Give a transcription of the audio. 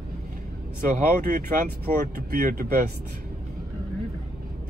So how do you transport the beer the best? River.